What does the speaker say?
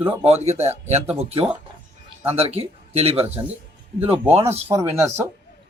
ఇందులో భగవద్గీత ఎంత ముఖ్యమో అందరికీ తెలియపరచండి. ఇందులో bonus for winners.